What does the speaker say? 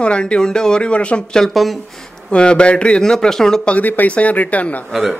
Warranty ഉണ്ട്. ഒരു വർഷം ചിലപ്പം ബാറ്ററി എന്ന പ്രശ്നമുണ്ട്, പകുതി പൈസ ഞാൻ റിട്ടേൺ.